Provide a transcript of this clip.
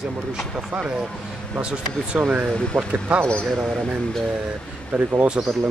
Siamo riusciti a fare la sostituzione di qualche palo che era veramente pericoloso per